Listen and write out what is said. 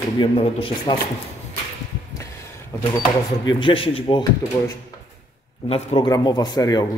Robiłem nawet do 16. Dlatego teraz zrobiłem 10, bo to była już nadprogramowa seria.